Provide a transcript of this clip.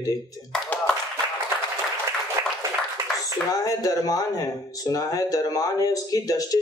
देखते हैं। सुना है दरमान है, सुना है दरमान है उसकी दश्त।